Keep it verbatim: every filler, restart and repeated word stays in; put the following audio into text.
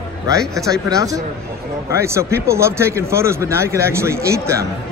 Right? That's how you pronounce it? All right, so people love taking photos, but now you can actually eat them.